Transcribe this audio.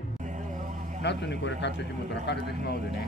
夏にこれ買ってしまったら枯れてしまうでね。